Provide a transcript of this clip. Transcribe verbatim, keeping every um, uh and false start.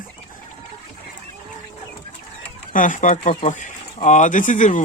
Heh, bak bak bak. Adetidir bu.